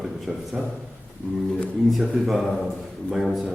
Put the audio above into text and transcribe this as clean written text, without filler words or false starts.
Czerwca. Inicjatywa mająca